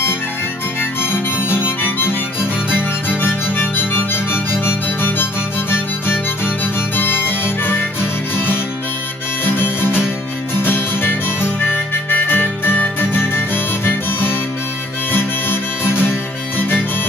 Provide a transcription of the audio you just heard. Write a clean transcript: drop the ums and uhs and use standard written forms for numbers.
(no speech)